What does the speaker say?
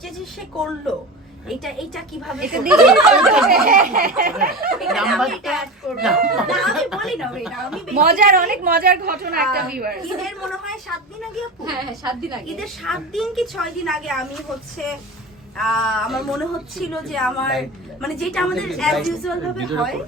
যে সে করলো, এটা এটা কিভাবে করলো? এটা দিঘির মাধ্যমে। এখানে আমি এটা add করবো। না, আমি বলি না এটা আমি মজার, অনেক মজার ঘটনা একটা ভিউয়ার। ঈদের মনে হয় 7 দিন আগে আপু? হ্যাঁ, 7 দিন আগে। ঈদের 7 দিন কি 6 দিন আগে আমি হচ্ছে আমার মনে হচ্ছিল যে আমার মানে যেটা আমাদের অ্যাজ ইউজুয়াল ভাবে হয়।